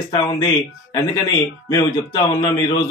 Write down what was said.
ఉంది. అందుకని మేము చెప్తా ఉన్నాం ఈరోజు.